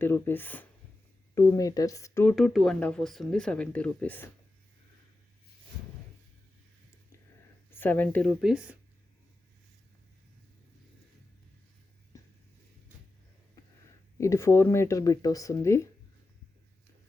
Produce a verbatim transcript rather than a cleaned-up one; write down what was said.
Rupees two meters two to two and half వస్తుంది seventy rupees seventy rupees. ఇది four metre bit వస్తుంది.